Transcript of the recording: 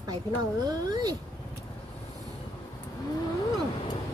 ไปพี่น้องเอ้ย